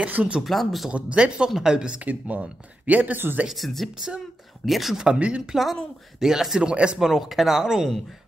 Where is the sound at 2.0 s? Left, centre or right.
Right.